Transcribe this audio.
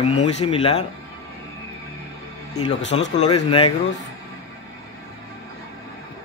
Muy similar. Y lo que son los colores negros.